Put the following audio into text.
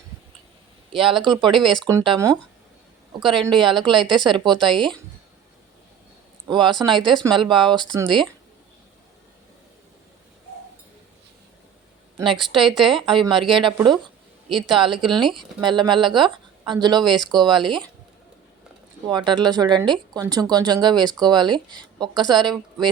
యాలకుల పొడి వేసుకుంటాము. ఒక 2 యాలకులు అయితే సరిపోతాయి. వాసన అయితే స్మెల్ బాగా వస్తుంది. నెక్స్ట్ అయితే అవి మరిగేటప్పుడు ఈ తాలికల్ని మెల్లమెల్లగా అందులో వేసుకోవాలి. వాటర్లో చూడండి, కొంచెం కొంచెంగా వేసుకోవాలి. ఒక్కసారి.